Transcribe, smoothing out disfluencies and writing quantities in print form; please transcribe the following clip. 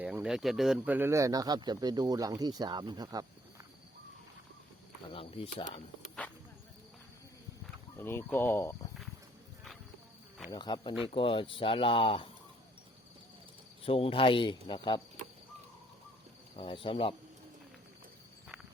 งเดี๋ยวจะเดินไปเรื่อยๆนะครับ จะไปดูหลังที่สามนะครับ หลังที่สาม อันนี้ก็ นะครับ อันนี้ก็ศาลา ทรงไทยนะครับ สำหรับ